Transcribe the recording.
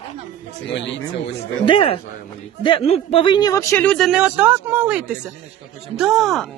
Моліться, ось ви Де? Де? Ну, повинні взагалі люди не отак молитися. Да.